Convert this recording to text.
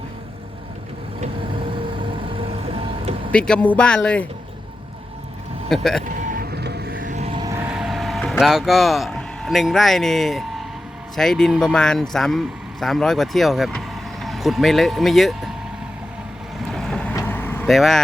ติดกับหมู่บ้านเลย เราก็1 ไร่นี่ ใช้ดินประมาณ300กว่าเที่ยวครับ ขุดไม่เลอะไม่เยอะ แต่ว่า